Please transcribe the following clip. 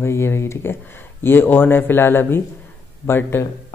ये रही, ठीक है, ये ऑन है फ़िलहाल अभी, बट।